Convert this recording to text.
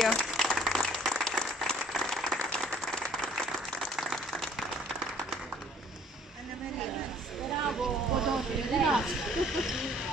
Anna Maria. Bravo.